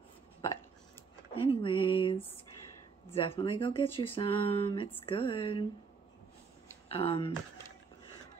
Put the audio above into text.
But anyways, definitely go get you some. It's good.